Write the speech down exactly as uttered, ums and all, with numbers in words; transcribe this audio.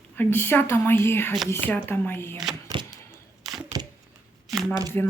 Одесята мої, одесята мої. На дванадцять.